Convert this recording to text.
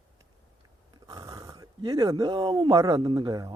얘네가 너무 말을 안 듣는 거예요.